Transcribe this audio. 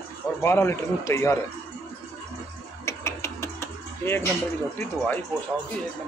और 12 लीटर दूध तैयार है। एक नंबर की झोटी तो आई पोसाओ की एक नंबर।